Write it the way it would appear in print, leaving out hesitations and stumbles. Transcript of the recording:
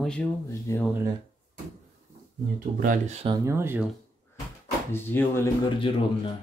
Санузел сделали. Нет, убрали санузел, сделали гардеробную.